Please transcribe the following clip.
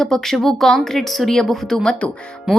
ಪಕ್ಷವು ಕಾಂಕ್ರೀಟ್ ಸುರಿಯಬಹುದು ಮತ್ತು.